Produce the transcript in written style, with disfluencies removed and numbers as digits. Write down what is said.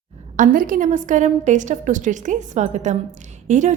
అందరికీ నమస్కారం. Taste of two స్టేట్స్కి స్వాగతం. ఈరోజు